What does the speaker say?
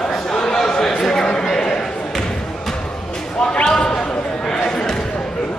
Walk out.